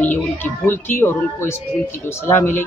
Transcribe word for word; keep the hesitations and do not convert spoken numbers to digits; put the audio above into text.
ये उनकी भूल थी और उनको इस भूल की जो सज़ा मिलेगी।